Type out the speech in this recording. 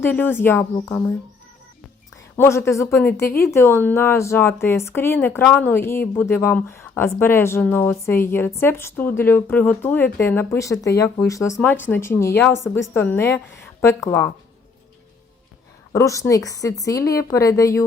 З яблуками. Можете зупинити відео, нажати скрін екрану, і буде вам збережено цей рецепт штруделю. Приготуєте, напишете, як вийшло, смачно чи ні. Я особисто не пекла. Рушник з Сицилії передаю.